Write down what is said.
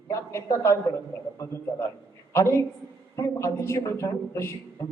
यात नेमका काय फरक झाला, बदल झाला आहे? आणि ती आधीची मजूर जशी.